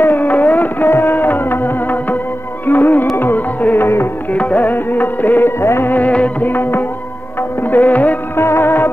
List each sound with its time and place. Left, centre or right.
0.0 s a sound: left
0.8 s music: left
4.3 s music: left
5.6 s music: left
5.9 s music: left
6.5 s music: left
7.6 s music of bollywood: left
8.4 s music: left